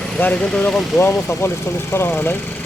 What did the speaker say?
গাড়ি কিন্তু এরকম ধোয়া মোছা পলিশ টলিশ করা হয় নাই।